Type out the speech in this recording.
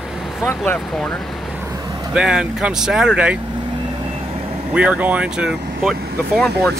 Front left corner. Then come Saturday, we are going to put the form boards.